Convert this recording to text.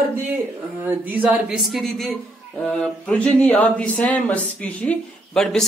These are basically the progeny of the same species, but.